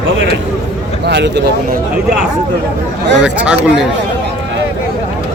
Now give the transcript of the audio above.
অনেক ছাগল নিয়ে।